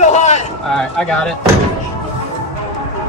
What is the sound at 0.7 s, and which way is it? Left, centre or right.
Speech, centre.